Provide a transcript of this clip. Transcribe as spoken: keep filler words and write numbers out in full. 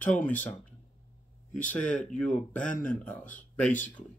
Told me something. He said, you abandoned us, basically.